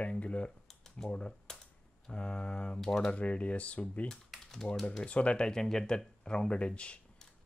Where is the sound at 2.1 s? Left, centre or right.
Left.